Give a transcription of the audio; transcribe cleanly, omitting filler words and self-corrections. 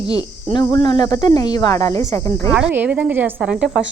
నువ్వుల నూనె లేకపోతే నెయ్యి వాడాలి. సెకండరీ కాడం ఏ విధంగా చేస్తారంటే ఫస్ట్.